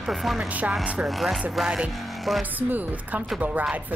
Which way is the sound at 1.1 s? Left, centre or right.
Centre.